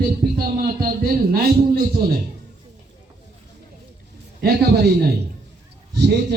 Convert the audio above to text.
পিতা মাতাদের নাই বললেই চলে, একেবারেই নাই। সেই।